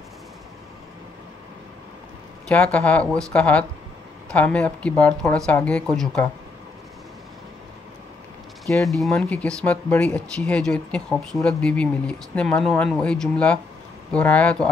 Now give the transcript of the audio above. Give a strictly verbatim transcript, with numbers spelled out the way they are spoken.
क्या कहा? वो उसका हाथ थामे अब की बार थोड़ा सा आगे को झुका। कि डीमन की किस्मत बड़ी अच्छी है जो इतनी खूबसूरत बीवी मिली। उसने मन-ओ-अन वही जुमला दोहराया तो।